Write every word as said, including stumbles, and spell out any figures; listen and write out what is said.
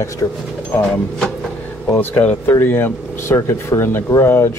Extra, um, well, it's got a thirty amp circuit for in the garage.